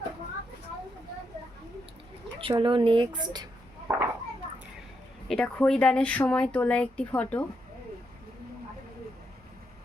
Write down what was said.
চলো নেক্সট। এটা খইদানের সময় তোলা একটি ফটো।